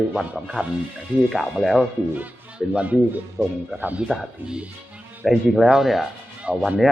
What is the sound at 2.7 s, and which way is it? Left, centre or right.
Speech, right.